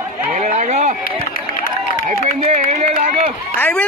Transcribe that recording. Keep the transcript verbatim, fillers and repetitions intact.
అయిపోయింది. అయిపోయింది.